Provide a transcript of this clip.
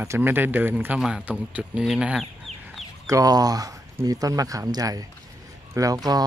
อาจจะไม่ได้เดินเข้ามาตรงจุดนี้นะฮะ ก็ มีต้นมะขามใหญ่ แล้วก็